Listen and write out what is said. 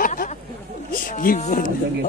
Gibson.